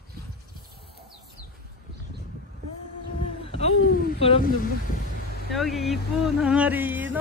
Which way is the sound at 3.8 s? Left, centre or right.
Left.